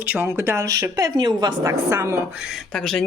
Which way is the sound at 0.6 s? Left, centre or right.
Right.